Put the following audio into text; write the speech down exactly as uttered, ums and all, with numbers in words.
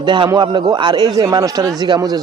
দেখামু আপনাকে। আর এই যে মানুষটার জিগামু যে।